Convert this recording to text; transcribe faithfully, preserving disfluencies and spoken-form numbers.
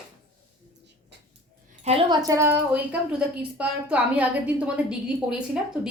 Hello বাচ্চারা, welcome to the Kids Park. তো আমি আগের দিন তোমাদের ডিগ্রি পড়িয়েছিলাম, তো।